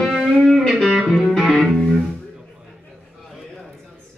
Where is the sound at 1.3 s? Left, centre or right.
Centre.